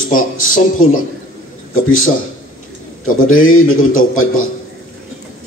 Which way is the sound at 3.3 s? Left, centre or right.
Left.